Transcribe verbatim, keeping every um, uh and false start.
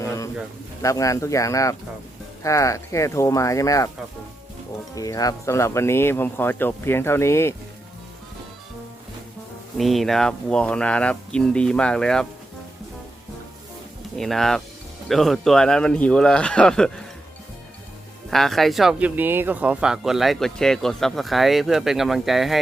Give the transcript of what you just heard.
งานทุกอย่าง รับงานทุกอย่างนะครับ ครับ ถ้าแค่โทรมาใช่ไหมครับ ครับผม โอเคครับสำหรับวันนี้ผมขอจบเพียงเท่านี้ นี่นะครับวัวของนานะครับ กินดีมากเลยครับ นี่นะครับดูตัวนั้นมันหิวแล้วครับ หากใครชอบคลิปนี้ก็ขอฝากกดไลค์กดแชร์กด Subscribe เพื่อเป็นกำลังใจให้